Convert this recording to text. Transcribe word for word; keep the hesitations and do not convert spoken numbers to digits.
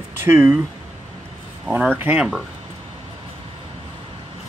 Two on our camber.